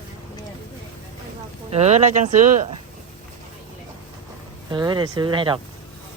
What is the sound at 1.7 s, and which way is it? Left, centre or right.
Speech, centre.